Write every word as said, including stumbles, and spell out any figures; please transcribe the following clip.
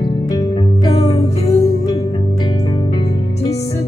Though you disappear.